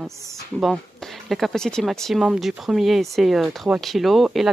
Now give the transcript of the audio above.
Bon, la capacité maximum du premier, c'est 3 kg et la